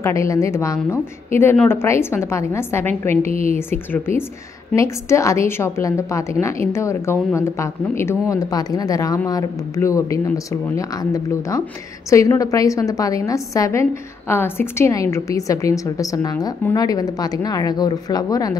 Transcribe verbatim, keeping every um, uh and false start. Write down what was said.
கடையிலேருந்து இது வாங்கினோம். இது என்னோடய ப்ரைஸ் வந்து பார்த்திங்கன்னா seven twenty six rupees. Next அதே ஷாப்லேருந்து பார்த்திங்கன்னா இந்த ஒரு கவுன் வந்து பார்க்கணும். இதுவும் வந்து பார்த்திங்கன்னா இந்த ராமார் ப்ளூ அப்படின்னு நம்ம சொல்லுவோம் இல்லையா, அந்த ப்ளூ தான். ஸோ இதனோட ப்ரைஸ் வந்து பார்த்திங்கன்னா seven sixty nine rupees அப்படின்னு சொல்லிட்டு சொன்னாங்க. முன்னாடி வந்து பார்த்திங்கன்னா அழகாக ஒரு ஃப்ளவர், அந்த